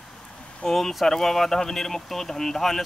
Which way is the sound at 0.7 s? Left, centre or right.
Centre.